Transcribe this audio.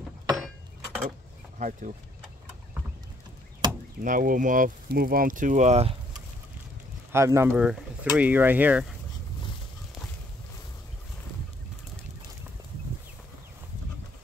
Oh, hive 2. Now we'll move on to hive number 3 right here.